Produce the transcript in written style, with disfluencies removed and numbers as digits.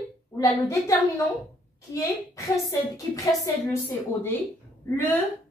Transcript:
ولا le déterminant qui précède le COD, le.